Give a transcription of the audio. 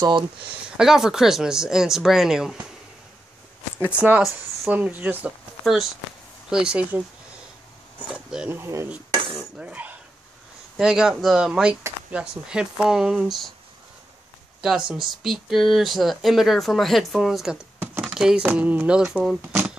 Old. I got it for Christmas, and it's brand new. It's not slim, it's just the first PlayStation. But then here's there. Then I got the mic, got some headphones, got some speakers, an emitter for my headphones, got the case and another phone.